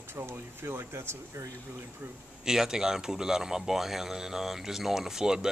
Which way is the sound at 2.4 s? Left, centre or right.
Centre.